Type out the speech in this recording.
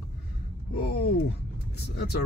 Oh, that's a